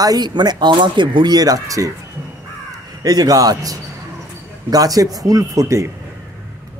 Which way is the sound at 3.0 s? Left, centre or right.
Right.